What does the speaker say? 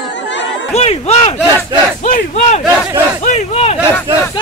We want justice. We want justice. We want justice.